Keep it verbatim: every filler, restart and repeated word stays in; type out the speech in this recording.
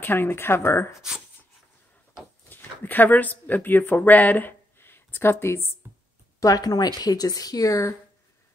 Counting the cover. The cover's a beautiful red. It's got these black and white pages here.